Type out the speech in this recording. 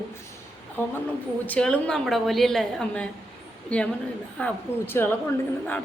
അവൻ പറഞ്ഞു പൂച്ചകളും നമ്മുടെ പോലെയല്ലേ അമ്മേ. ഞാൻ പറഞ്ഞു ആ പൂച്ചകളെ കൊണ്ടിങ്ങനെ.